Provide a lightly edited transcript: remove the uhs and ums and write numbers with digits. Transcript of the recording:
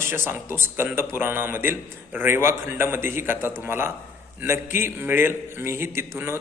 सांगतो, स्कंद पुराणामधील रेवाखंडामध्ये ही कथा तुम्हाला नक्की मिळेल. मीही तिथून.